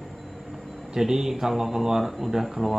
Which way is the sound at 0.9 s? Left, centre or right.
Centre.